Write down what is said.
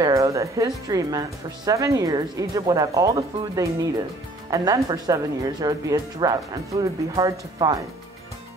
Pharaoh that his dream meant for 7 years Egypt would have all the food they needed, and then for 7 years there would be a drought and food would be hard to find.